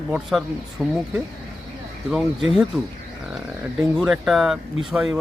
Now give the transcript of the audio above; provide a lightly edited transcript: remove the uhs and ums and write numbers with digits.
বর্ষার সম্মুখে এবং যেহেতু ডেঙ্গুর একটা বিষয়।